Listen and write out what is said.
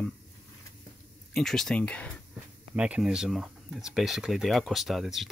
Interesting mechanism. It's basically the aquastat. It's